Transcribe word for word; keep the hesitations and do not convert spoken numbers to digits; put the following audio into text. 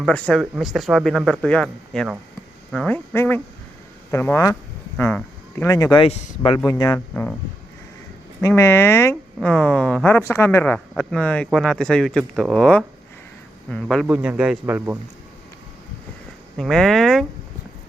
Number seven, Mister Suabe number two yan. Yan o. Oh. Meng, meng, meng. Tingnan mo ha. Ah. Tingnan nyo guys, balbon yan. Oh. Meng, meng. Oh, harap sa camera. At naikuha natin sa YouTube to. Oh. Hmm, balbon yan guys, balbon. Meng, meng.